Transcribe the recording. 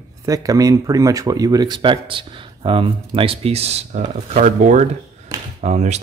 Thick, I mean, pretty much what you would expect. Nice piece of cardboard. There's